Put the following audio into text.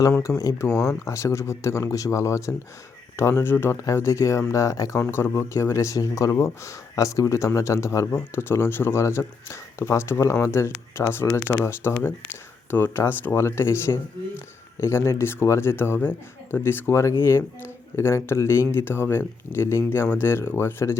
আসসালামু আলাইকুম এভরিওয়ান, আশা করি প্রত্যেক অনেক বেশি ভালো আছেন। Tornado.io থেকে আমরা অ্যাকাউন্ট করব, কীভাবে রেজিস্ট্রেশন করব আজকে ভিডিওতে আমরা জানতে পারবো। তো চলুন শুরু করা যাক। তো first of all আমাদের ট্রাস্ট ওয়ালেটে চলে আসতে হবে। তো ট্রাস্ট ওয়ালেটে এসে এখানে ডিসকভারে যেতে হবে। তো ডিসকভারে গিয়ে এখানে একটা লিঙ্ক দিতে হবে, যে লিঙ্ক দিয়ে আমাদের ওয়েবসাইটে।